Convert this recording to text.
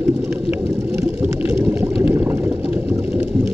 (no speech)